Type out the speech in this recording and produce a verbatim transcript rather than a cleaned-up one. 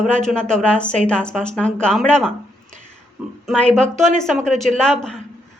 તવરા, જૂના તવરા સહિત આસપાસના ગામડામાં માઈ ભક્તો અને સમગ્ર જિલ્લા.